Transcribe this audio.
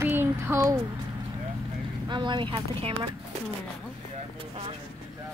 Being towed. Mom, let me have the camera. No.